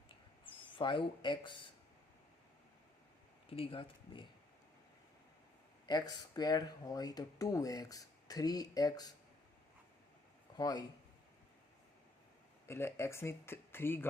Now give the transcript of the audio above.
Five x કેટલી ઘાત? બે. એક્સ સ્ક્વેર હોય તો two x, three x હોય એટલે એક્સની થ્રી.